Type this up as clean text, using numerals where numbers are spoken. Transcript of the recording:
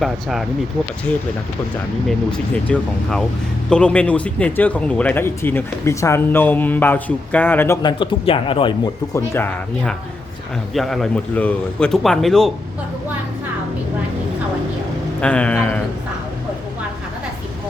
บาชานี่มีทั่วประเทศเลยนะทุกคนจ๋านี่เมนู signature ของเขาตกลงเมนู signature ของหนูอะไรนะอีกทีหนึ่งมีชานม brown sugar และนอกนั้นก็ทุกอย่างอร่อยหมดทุกคนจ๋านี่ค่ะทุกอย่างอร่อยหมดเลย เปิดทุกวันไหมลูก เปิดทุกวันค่ะปิดวันอาทิตย์ค่ะวันเดียว อ่า จันทร์ถึงเสาร์เปิดทุกวันค่ะตั้งแต่ 10โม